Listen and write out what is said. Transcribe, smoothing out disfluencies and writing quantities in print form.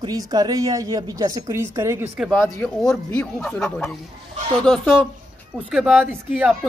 Crease कर रही है ये, अभी जैसे क्रीज करेगी उसके बाद ये और भी खूबसूरत हो जाएगी। तो दोस्तों उसके बाद इसकी आपको।